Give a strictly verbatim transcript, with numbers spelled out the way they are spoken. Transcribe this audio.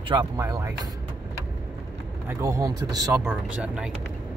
Drop of my life. I go home to the suburbs at night.